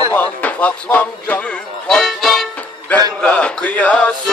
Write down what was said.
Aman Fatmam gülüm Fatmam, ben rakıya.